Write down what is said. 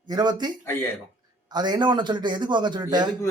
25,000. அதை என்ன பண்ண சொல்லிட்டு, எதுக்கு வாங்க சொல்லிட்டேன்? எதுக்கு?